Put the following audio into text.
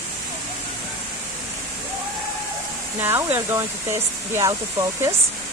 Now we are going to test the autofocus.